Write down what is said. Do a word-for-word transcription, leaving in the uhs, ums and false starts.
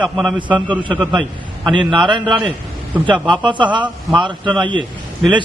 अपमान आम्ही सहन करू शकत नाही. आणि नारायण राणे, तुमच्या बापाचा हा महाराष्ट्र नाहीये. निलेश.